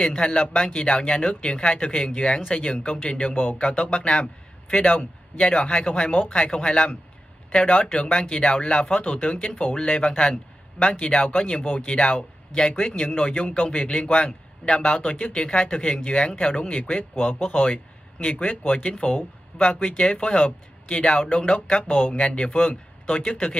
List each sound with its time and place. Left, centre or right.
0.0 s a man's voice: left
12.7 s speech: left
15.0 s speech: left
15.3 s speech: left
17.2 s speech: left
22.2 s speech: left